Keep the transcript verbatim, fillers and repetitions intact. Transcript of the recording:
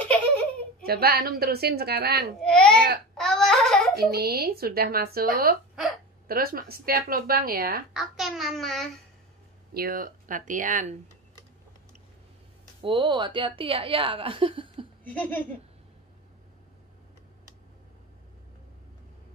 Coba Anum terusin sekarang. Yuk. Ini sudah masuk. Terus setiap lubang ya. Oke, Mama. Yuk, latihan. Wow, hati-hati ya, ya.